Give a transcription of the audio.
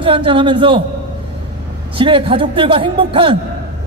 한잔 하면서 집에 가족들과 행복한.